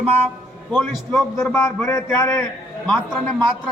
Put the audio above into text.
Police લોક દરબાર ભરે ત્યારે માત્ર ને માત્ર.